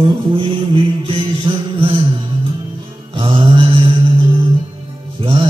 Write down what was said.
Weary days and then I fly.